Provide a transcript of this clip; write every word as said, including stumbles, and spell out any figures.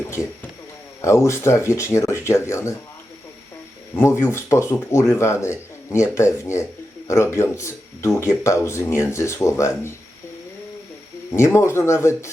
A usta wiecznie rozdziawione. Mówił w sposób urywany, niepewnie, robiąc długie pauzy między słowami. Nie można nawet.